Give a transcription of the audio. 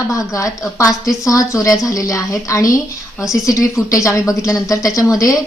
भागात 5 ते 6 चोऱ्या झालेल्या आहेत आणि CCTV footage आम्ही बघितल्यानंतर त्याच्यामध्ये.